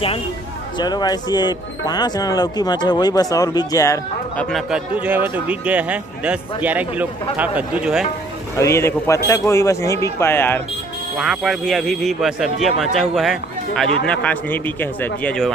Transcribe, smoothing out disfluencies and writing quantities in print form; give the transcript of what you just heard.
चलो गाइस ये 5 रंग लौकी बचा है, वही बस और बिक जाए यार। अपना कद्दू जो है वो तो बिक गया है, 10-11 किलो था कद्दू जो है। और ये देखो पत्ता गोभी बस नहीं बिक पाया यार, वहाँ पर भी अभी भी बस सब्जियाँ बचा हुआ है, आज उतना खास नहीं बिके है सब्जियाँ जो है।